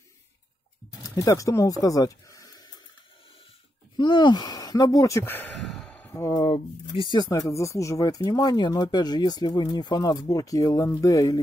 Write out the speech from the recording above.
Итак, что могу сказать? Ну, наборчик, естественно, этот заслуживает внимания, но опять же, если вы не фанат сборки ЛНД или